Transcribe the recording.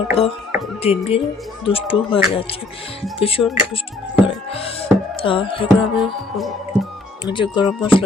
দিন দিন দুষ্টু হয়ে যাচ্ছে, ভীষণ দুষ্টুমি করে। তা এখন আমি যে গরম মশলা।